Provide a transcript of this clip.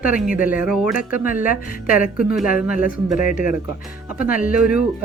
ഇറങ്ങിയതല്ലേ, റോഡൊക്കെ നല്ല തിരക്കൊന്നുമില്ലാതെ നല്ല സുന്ദരമായിട്ട് കിടക്കുക. അപ്പോൾ നല്ലൊരു